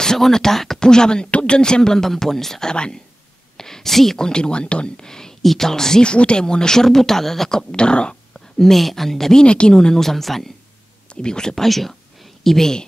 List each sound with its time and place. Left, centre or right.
0.0 s speech: centre
0.8 s a woman's voice: centre
4.3 s speech: left
6.0 s speech: left; by 7.6 s centre
7.7 s speech: left
8.3 s speech: centre
9.4 s speech: left
9.8 s speech: centre
11.2 s speech: centre
11.5 s speech: centre